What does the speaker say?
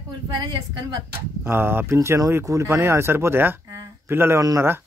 కూలి పని చేసుకొని బతా. పింఛను ఈ కూలి పని అది సరిపోతాయా? పిల్లలు ఏమన్నారా?